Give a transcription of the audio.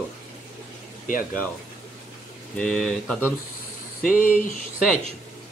Ó. pH, ó. Tá dando 6, 7.